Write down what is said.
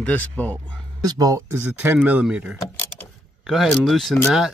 This bolt. This bolt is a 10 millimeter. Go ahead and loosen that.